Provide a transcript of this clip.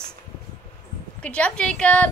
Good job, Jacob.